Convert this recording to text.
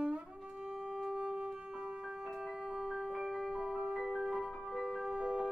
(no speech)